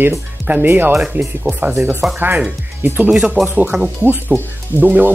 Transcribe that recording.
Para meia hora que ele ficou fazendo a sua carne. E tudo isso eu posso colocar no custo do meu.